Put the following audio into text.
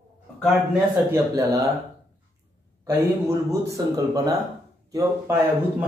काढण्यासाठी आपल्याला काही मूलभूत संकल्पना किंवा पायाभूत.